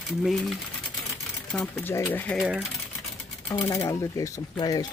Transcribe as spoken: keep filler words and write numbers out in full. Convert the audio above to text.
Me, Comfort Jada Hair. Oh, and I gotta look at some flash.